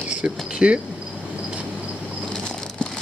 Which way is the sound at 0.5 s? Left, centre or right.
Centre.